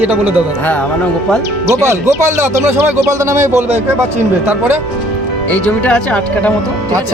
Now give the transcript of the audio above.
এটা বলে দাও দাদা। হ্যাঁ, আমার নাম গোপাল। গোপাল, গোপাল দা, তোমরা সবাই গোপাল দা নামে বলবে একে বা চিনবে। তারপরে এই জমিটা আছে 8 কাঠা মতো, ঠিক আছে?